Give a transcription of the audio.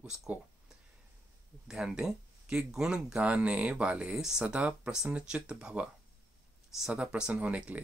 उसको ध्यान दें कि गुण गाने वाले सदा प्रसन्नचित्त भव, सदा प्रसन्न होने के लिए।